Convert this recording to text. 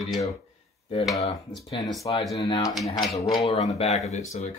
Video that this pin that slides in and out, and it has a roller on the back of it, so it